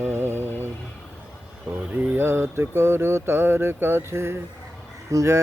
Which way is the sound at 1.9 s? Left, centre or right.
Right.